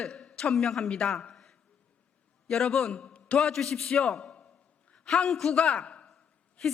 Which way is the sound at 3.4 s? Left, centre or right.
Centre.